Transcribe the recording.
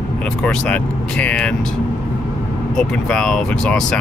And of course that canned open valve exhaust sound.